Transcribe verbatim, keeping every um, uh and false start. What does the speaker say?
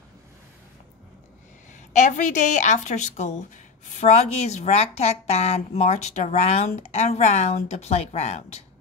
Every day after school, Froggy's ragtag band marched around and round the playground.